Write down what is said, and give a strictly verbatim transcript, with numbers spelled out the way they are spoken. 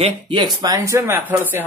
ये expansion method से।